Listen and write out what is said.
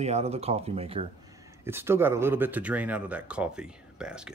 Out of the coffee maker. It's still got a little bit to drain out of that coffee basket.